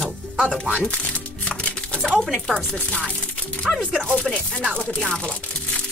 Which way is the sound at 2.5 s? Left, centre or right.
Left.